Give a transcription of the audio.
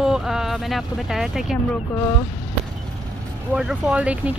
तो मैंने आपको बताया था कि हम लोग वाटरफॉल देखने के।